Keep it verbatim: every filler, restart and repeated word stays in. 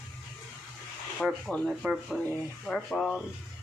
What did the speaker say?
Purple, may purple eh. Purple.